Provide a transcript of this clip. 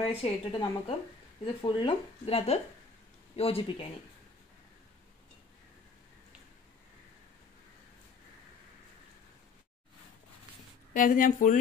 കുറേശ്ശെ ഇട്ടിട്ട് നമുക്ക് ഇത് ഫുള്ളും ഇതിനകത്ത് യോജിപ്പിക്കാം. ഇനി അതായത് ഞാൻ ഫുൾ